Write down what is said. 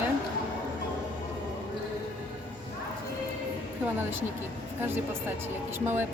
Chyba naleśniki w każdej postaci. Jakieś małe.